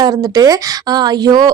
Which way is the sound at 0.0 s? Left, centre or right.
Right.